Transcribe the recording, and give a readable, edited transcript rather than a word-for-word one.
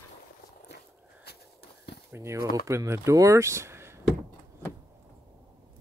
When you open the doors,